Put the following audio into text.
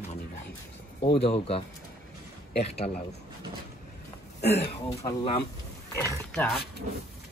রহিম। অউ দেখউক্কা একটা লাউ। অউ পারলাম একটা।